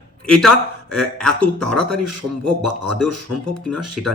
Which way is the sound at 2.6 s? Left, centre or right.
Right.